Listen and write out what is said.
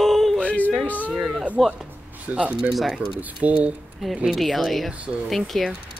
Oh my She's very serious. What? Says the memory card is full. I didn't mean to yell at you. So. Thank you.